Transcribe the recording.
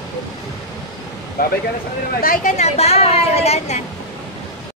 Babay ka na sa kanila, Mike. Bye ka na, bye. Wala na.